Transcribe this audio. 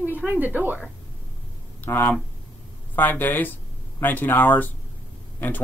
Behind the door? 5 days, 19 hours, and